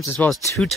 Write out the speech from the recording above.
As well as 2